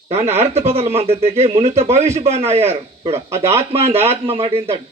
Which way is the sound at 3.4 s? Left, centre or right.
Centre.